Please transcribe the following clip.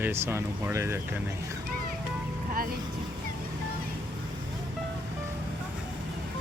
બેસવાનું મળે છે કે નહીં. ખાલી જ છે.